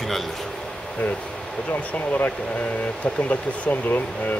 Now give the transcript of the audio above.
Finaller. Evet. Hocam son olarak takımdaki son durum,